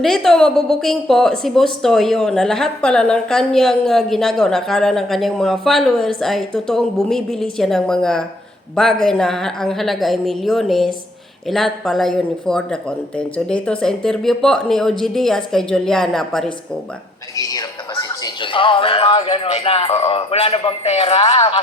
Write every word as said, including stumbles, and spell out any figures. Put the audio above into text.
Dito mabubuking po si Boss Toyo na lahat pala ng kanyang uh, ginagawa, nakala ng kanyang mga followers ay totoong bumibili siya ng mga bagay na ang halaga ay milyones. Eh, lahat pala yun for the content. So dito sa interview po ni O G Diaz kay Juliana Parizcova. Naghihirap na ba si, si Juliana? Oo, may mga gano'n na Oo. wala na bang pera?